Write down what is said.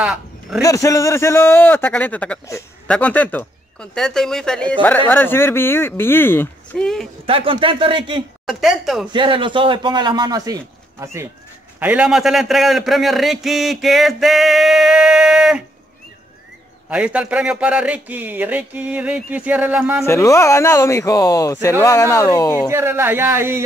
Dérselo, dérselo. Está caliente, está contento. Contento y muy feliz. ¿Va a recibir billete? Sí. ¿Está contento, Ricky? Contento. Cierre los ojos y ponga las manos así. Así. Ahí le vamos a hacer la entrega del premio a Ricky, que es de... Ahí está el premio para Ricky. Ricky, Ricky, cierre las manos. Se lo ha ganado, mijo. Se lo ha ganado. Ricky, ciérrela, ya ahí.